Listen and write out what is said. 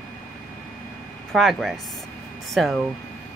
Progress. So.